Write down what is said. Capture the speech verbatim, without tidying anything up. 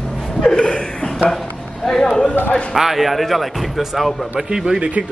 Hey, yo, where's the ice? Ah, yeah, they just like kicked us out, bro. But can you believe they kicked